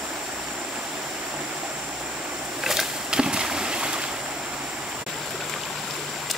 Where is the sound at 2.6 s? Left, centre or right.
Centre.